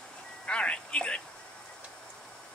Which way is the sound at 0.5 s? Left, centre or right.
Left.